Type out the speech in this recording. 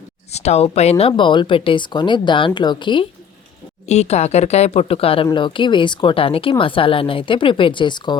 Stove పైన bowl పెట్టేసుకొని దాంట్లోకి ఈ కాకరకాయ పొట్టు కారంలోకి వేసుకోవటానికి మసాలాను అయితే ప్రిపేర్ చేసుకోవాలి.